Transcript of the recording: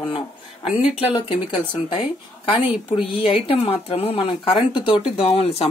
ఉన్నాం. అన్నిట్లలో కెమికల్స్ ఉంటాయి, కానీ ఇప్పుడు ఈ ఐటెం మాత్రము మనం కరెంటు తోటి దోమల్ని.